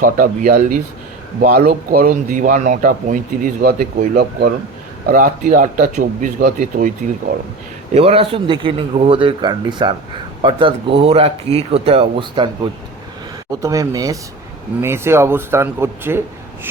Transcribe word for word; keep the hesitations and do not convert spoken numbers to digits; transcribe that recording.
ছটা বিয়াল্লিশ, বালবকরণ দিবা নটা পঁয়ত্রিশ গতে কৈলবকরণ, রাত্রির আটটা চব্বিশ গতে তৈতিলকরণ। এবার আসুন দেখে নিই গ্রহদের কন্ডিশান, অর্থাৎ গ্রহরা কে কোথায় অবস্থান করছে। প্রথমে মেষ, মেষে অবস্থান করছে।